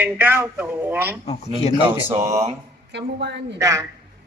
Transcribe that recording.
192 อ๋อเขียนไว้ 192 ก็เมื่อวานนี่ จ้ะ